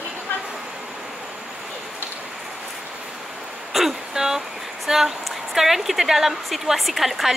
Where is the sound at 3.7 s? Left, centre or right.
Centre.